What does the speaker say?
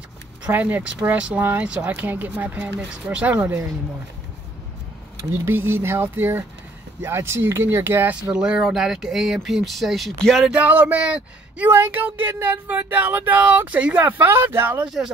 Panda Express line, so I can't get my Panda Express. I don't go there anymore. You'd be eating healthier. Yeah, I'd see you getting your gas at Valero, not at the AMPM station. You got a dollar, man? You ain't gonna get nothing for a dollar, dog. So you got $5. There's